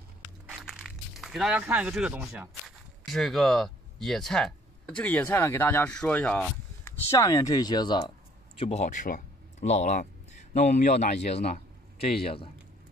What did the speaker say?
给大家看一个这个东西啊，这是一个野菜。这个野菜呢，给大家说一下啊，下面这一节子就不好吃了，老了。那我们要哪一节子呢？这一节子。